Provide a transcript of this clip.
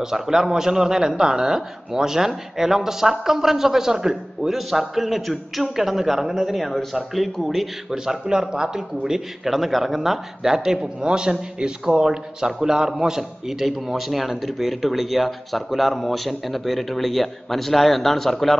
Circular motion എന്ന് പറഞ്ഞാൽ എന്താണ്? Motion along the circumference of a circle. ഒരു സർക്കിളിന് ചുറ്റും കിടന്ന് കറങ്ങുന്നതിനെയാണ്, ഒരു സർക്കിളിൽ കൂടി, ഒരു സർക്കുലർ പാത്തിൽ കൂടി കിടന്ന് കറങ്ങുന്ന that type of motion is called circular motion. ഈ ടൈപ്പ് മോഷനെയാണ് എന്തൊരു പേരിട്ട് വിളിക്കുക? സർക്കുലർ മോഷൻ എന്ന പേരിട്ട് വിളിക്കുക. മനസ്സിലായോ എന്താണ് സർക്കുലർ?